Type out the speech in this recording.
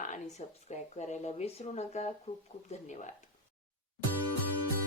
आणि सबस्क्राईब करायला विसरू नका. खूप खूप धन्यवाद.